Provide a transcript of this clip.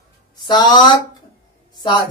साक, सा।